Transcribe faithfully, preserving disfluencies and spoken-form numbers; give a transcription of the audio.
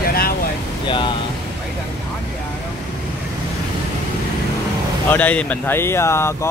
Giờ đau rồi. Dạ. Ở đây thì mình thấy uh, có.